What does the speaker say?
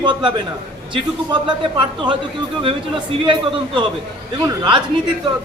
বদলাবে না। যেটুকু বদলাতে পারতো, হয়তো কেউ কেউ ভেবেছিল সিবিআই তদন্ত হবে। দেখুন, রাজনীতি।